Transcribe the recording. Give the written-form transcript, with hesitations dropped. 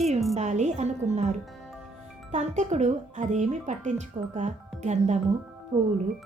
ఉండాలి అనుకున్నారు. తంతకుడు అదేమీ పట్టించుకోక గంధము, పూలు,